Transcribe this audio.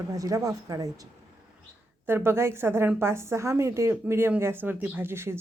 भाजीला वाफ काढायची. तर बघा, एक साधारण 5-6 मिनिटे मीडियम गॅसवरती भाजी शिजवून.